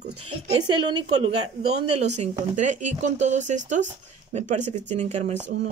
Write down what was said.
Es el único lugar donde los encontré y con todos estos me parece que tienen que armar 1,